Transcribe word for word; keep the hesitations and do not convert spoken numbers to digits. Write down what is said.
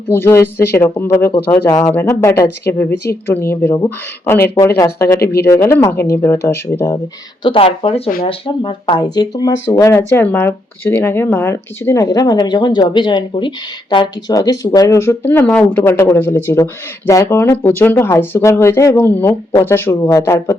পুজো এসছে, সেরকমভাবে কোথাও যাওয়া হবে না, বাট আজকে ভেবেছি একটু নিয়ে বেরোবো, কারণ এরপরে রাস্তাঘাটে ভিড় হয়ে গেলে মাকে নিয়ে বেরোতে অসুবিধা হবে। তো তারপরে চলে আসলাম মার পায়ে। যেহেতু মা সুগার আছে, আর মার কিছুদিন আগে, মার কিছুদিন আগে না, মানে আমি যখন জবে জয়েন করি তার কিছু আগে সুগারের ওষুধটা না মা উল্টো পাল্টা করে ফেলেছিল, যার কারণে প্রচণ্ড হাই সুগার হয়ে যায় এবং নখ পচা শুরু হয়। তারপর।